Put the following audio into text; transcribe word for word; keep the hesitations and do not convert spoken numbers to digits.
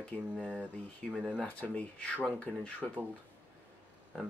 In uh, the human anatomy, shrunken and shriveled, and